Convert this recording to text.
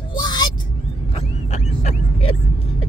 What?